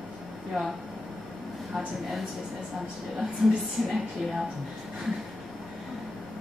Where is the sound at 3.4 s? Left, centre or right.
Centre.